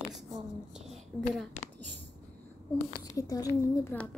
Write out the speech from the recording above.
Ongkir gratis. Oh, sekitaran ini berapa?